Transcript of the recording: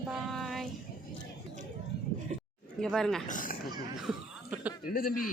பாய். இங்கே பாருங்க. என்ன தம்பி?